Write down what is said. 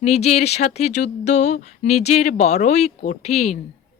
নিজের সাথে যুদ্ধ নিজের বড়ই কঠিন।